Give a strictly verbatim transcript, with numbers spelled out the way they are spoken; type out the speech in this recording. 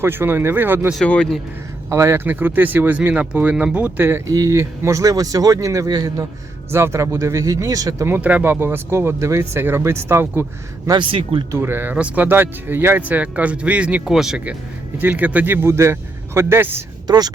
Хоч воно й не вигодно сьогодні, але як не крути, сівозміна повинна бути. І, можливо, сьогодні не вигідно, завтра буде вигідніше, тому треба обов'язково дивитися і робити ставку на всі культури, розкладати яйця, як кажуть, в різні кошики. І тільки тоді буде хоч десь трошки.